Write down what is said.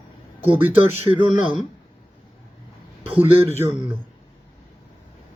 কবিতার শিরোনাম ফুলের জন্য।